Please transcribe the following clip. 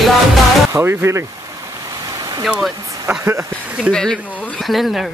How are you feeling? No words. I can barely move. A little nervous.